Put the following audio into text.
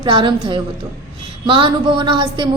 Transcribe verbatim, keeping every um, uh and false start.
પ્રારંભ થયો હતો. મહાનુભાવોના હસ્તે.